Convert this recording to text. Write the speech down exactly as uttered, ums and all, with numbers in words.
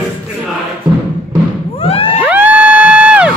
Tonight.